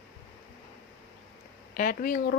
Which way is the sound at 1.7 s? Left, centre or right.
Left.